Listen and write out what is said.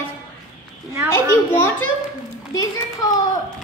Now if you want to, these are called.